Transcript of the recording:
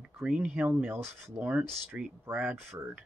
Green Hill Mills, Florence Street, Bradford.